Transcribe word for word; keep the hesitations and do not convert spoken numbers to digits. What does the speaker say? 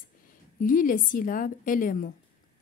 Lis les syllabes et les mots.